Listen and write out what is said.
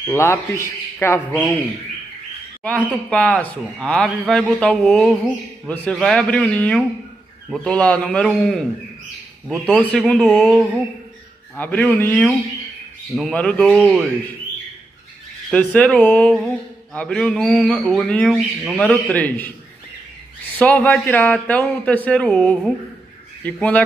Lápis carvão. Quarto passo, a ave vai botar o ovo, você vai abrir o ninho, botou lá número 1, botou o segundo ovo, abriu o ninho, número 2. Terceiro ovo, abriu o ninho, número 3. Só vai tirar até o terceiro ovo e quando a